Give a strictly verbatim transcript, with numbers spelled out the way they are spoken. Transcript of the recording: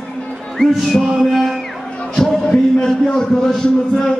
Üç tane çok kıymetli arkadaşımızı.